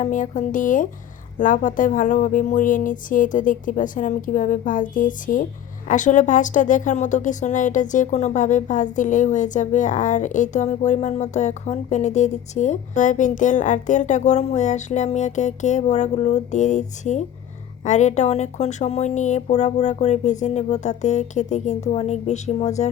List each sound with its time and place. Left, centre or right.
0.0 s a woman's voice: left